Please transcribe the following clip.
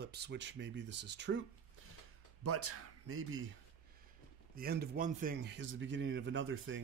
Which maybe this is true, but maybe the end of one thing is the beginning of another thing.